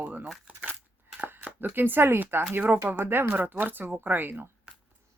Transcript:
До кінця літа Європа веде миротворців в Україну.